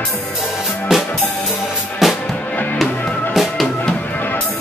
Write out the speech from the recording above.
(no speech)